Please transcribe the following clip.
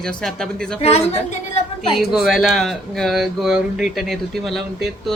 असते. आता पण तिचा फोन होता. ती गोव्यावरून रिटर्न येत होती. मला म्हणते तो.